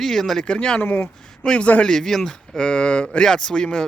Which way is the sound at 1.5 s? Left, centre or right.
Left.